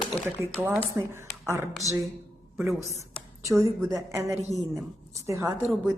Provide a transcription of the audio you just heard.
Отакий класний RG+. Чоловік буде енергійним, встигати робити.